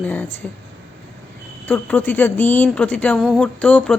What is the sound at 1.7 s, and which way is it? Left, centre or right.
A woman's voice, centre.